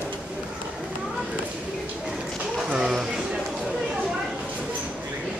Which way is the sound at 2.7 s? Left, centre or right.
Centre.